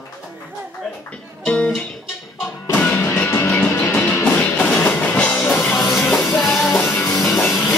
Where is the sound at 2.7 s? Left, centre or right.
Centre.